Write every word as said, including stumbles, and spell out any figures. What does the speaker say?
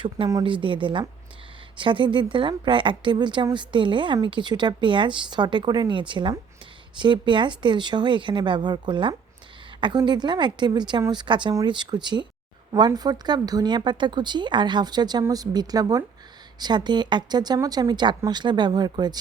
শুকনা মরিচ দিয়ে দিলাম। সাথে দিয়ে দিলাম প্রায় এক টেবিল চামচ তেলে আমি কিছুটা পেঁয়াজ সটে করে নিয়েছিলাম, সেই পেঁয়াজ তেলসহ এখানে ব্যবহার করলাম। এখন দিয়ে দিলাম এক টেবিল চামচ কাঁচামরিচ কুচি, one fourth cup ধনিয়া পাতা কুচি আর হাফ চা চামচ বিট লবণ, সাথে এক চা চামচ আমি চাট মশলা ব্যবহার করেছি।